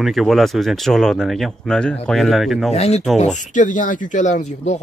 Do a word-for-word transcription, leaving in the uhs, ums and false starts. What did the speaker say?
Buniki bolasi o'zi ham chiroyliqdan ekan, xunaji, qolganlarniki Yangi tuqqan sutga degan aka ukalarimizga xudo.